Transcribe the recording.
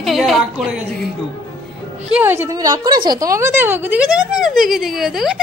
রাগ করে গেছে কিন্তু। কি হয়েছে, তুমি রাগ করেছো? তোমাকে দেবো।